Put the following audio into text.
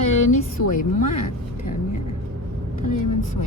นี่สวยมากแถวเนี้ย ทะเลมันสวย